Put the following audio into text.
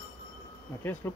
Acest lucru.